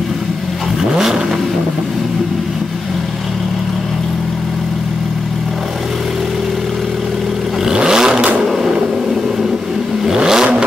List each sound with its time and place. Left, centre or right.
7.6 s vehicle: centre
10.0 s vehicle: centre